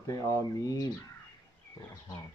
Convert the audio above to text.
हैं आमीन। हाँ।